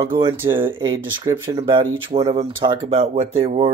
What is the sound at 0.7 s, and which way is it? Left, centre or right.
Speech, centre.